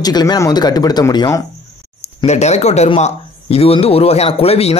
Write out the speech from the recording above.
பூச்சிகளுமே நம்ம வந்து கட்டுப்படுத்த முடியும். இந்த ட்ரைக்கோடெர்மா இது வந்து ஒரு வகையான குளவி இன.